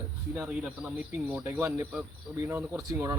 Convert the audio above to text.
Scene അറിയില്ല. അപ്പം നമ്മ ഇപ്പം ഇങ്ങോട്ടേക്ക് വന്നിപ്പോൾ വീണ വന്ന് കുറച്ച് ഇങ്ങോട്ടാണ്.